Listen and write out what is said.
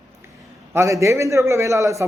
ஆக தேவேந்திரகுல வேளாளர்.